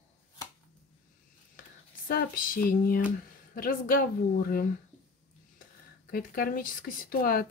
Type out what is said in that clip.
Сообщения, разговоры, какая-то кармическая ситуация.